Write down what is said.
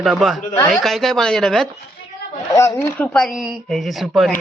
डबा आई, काय काय पाण्याच्या डब्यात? ही सुपारी. ह्याची सुपारी.